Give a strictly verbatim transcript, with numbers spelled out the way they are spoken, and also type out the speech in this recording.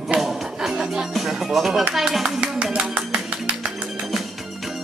Bravo. Papa, il a raison d'abord.